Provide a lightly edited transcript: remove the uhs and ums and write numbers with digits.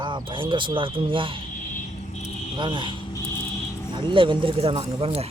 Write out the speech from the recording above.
பயங்கர சூடாக இருக்குங்க. பாருங்க, நல்லா வெந்திருக்கு தானே. இங்கே பாருங்க.